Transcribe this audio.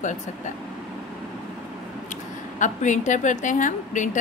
कर सकता है। अब प्रिंटर पढ़ते हैं हम। प्रिंटर।